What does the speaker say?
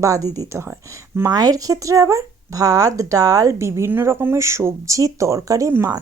বাদই দিতে হয়। মায়ের ক্ষেত্রে আবার ভাত, ডাল, বিভিন্ন রকমের সবজি, তরকারি, মাছ।